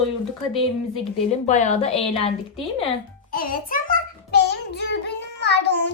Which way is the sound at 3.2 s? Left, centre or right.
Left.